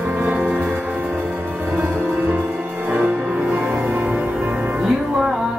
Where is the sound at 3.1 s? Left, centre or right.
Centre.